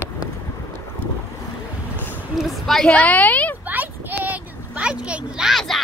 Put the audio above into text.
Spice. Okay. Spice King, Spice King, Zaza.